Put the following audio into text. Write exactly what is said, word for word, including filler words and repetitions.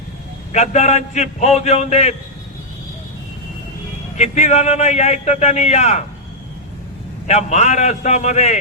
गद्दारांची फौज येऊन देत, किती जणांना यायचं त्यांनी या. त्या महाराष्ट्रामध्ये.